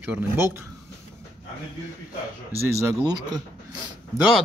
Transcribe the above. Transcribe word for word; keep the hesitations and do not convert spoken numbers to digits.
Черный болт. Здесь заглушка. Да.